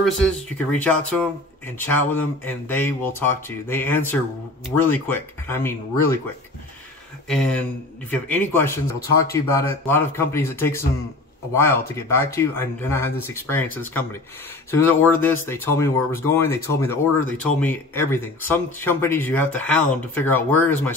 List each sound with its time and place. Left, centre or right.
0.0 s speech: centre
7.2 s speech: centre